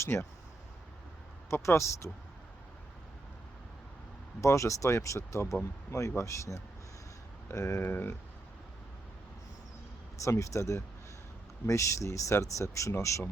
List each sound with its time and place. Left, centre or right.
0.0 s speech: left
1.5 s speech: left
4.4 s speech: left
10.2 s speech: left